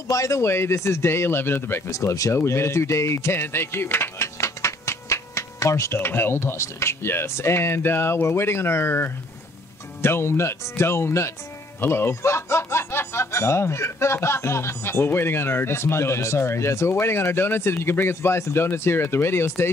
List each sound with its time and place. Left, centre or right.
0.1 s speech: left